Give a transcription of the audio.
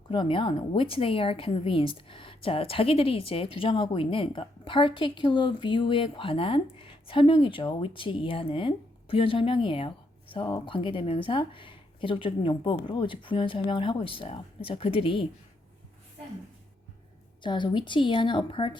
그러면 which they are convinced. 자, 자기들이 이제 주장하고 있는 그러니까 particular view에 관한 설명이죠. which 이하는 부연 설명이에요. 그래서 관계대명사 계속적인 용법으로 이제 부연 설명을 하고 있어요. 그래서 그들이 자, 그래서 which 이하는 a